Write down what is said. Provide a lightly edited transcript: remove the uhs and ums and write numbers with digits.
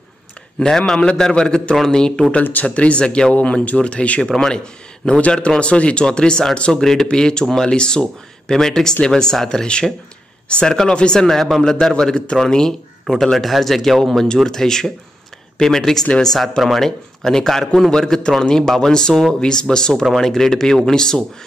નાયબ મામલતદાર વર્ગ 3ની ટોટલ 36 જગ્યાઓ મંજૂર થઈ છે. પ્રમાણે 9300થી 34,800, grade pay 4400, pay matrix level 7 રહેશે. સર્કલ ઓફિસર નાયબ મામલતદાર વર્ગ 3ની ટોટલ 18 જગ્યાઓ મંજૂર થઈ છે, pay matrix level 7 પ્રમાણે અને કારકુન વર્ગ 3ની 5200, 20,200 પ્રમાણે ગ્રેડ પે 1900.